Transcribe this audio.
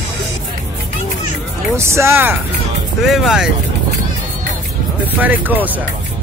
Musa, dove vai? Per fare cosa?